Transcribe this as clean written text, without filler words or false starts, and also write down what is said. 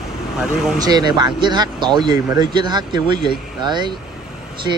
Mà đi con xe này bằng chiếc H tội gì mà đi chiếc H chứ quý vị. Đấy, xe.